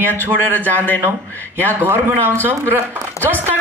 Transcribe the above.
यहाँ छोडेर जाँदैनौँ, यहाँ घर बनाउँछौँ र जस्ता।